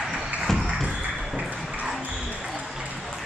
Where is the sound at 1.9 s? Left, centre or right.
Centre.